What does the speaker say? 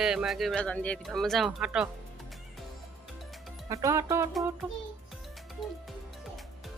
মাগরিব আজান দিয়ে দিবা। যাও, হাঁটো হাঁটো হাঁটো হাঁটো হাঁটো।